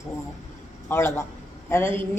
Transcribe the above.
போகணும், அவ்வளோதான். அதாவது.